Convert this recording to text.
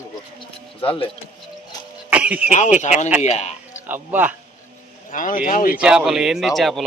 అబ్బా, ఎన్ని చేపలు, ఎన్ని చేపలు.